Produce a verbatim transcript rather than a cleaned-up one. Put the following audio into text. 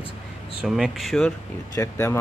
So make sure you check them out.